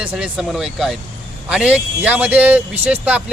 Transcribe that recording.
सगळे समन्वयक आहेत आणि यामध्ये विशेषतः आपले.